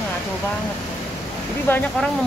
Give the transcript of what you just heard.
Ngaco banget. Jadi banyak orang.